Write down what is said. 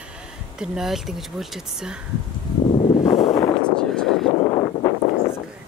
Тэр нойлд ингэж бөөлж үзсэн.